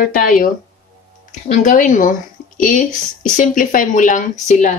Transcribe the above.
Tayo, ang gawin mo is i-simplify mo lang sila.